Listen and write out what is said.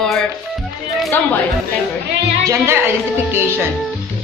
Or tomboy, whatever. Gender identification.